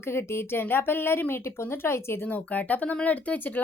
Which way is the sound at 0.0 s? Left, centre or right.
Left.